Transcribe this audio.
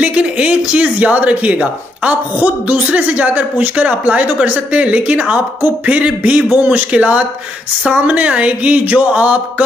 लेकिन एक चीज़ याद रखिएगा, आप खुद दूसरे से जाकर पूछकर अप्लाई तो कर सकते हैं, लेकिन आपको फिर भी वो मुश्किलात सामने आएगी जो आप।